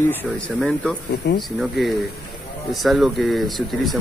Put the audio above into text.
Y cemento, sino que es algo que se utiliza.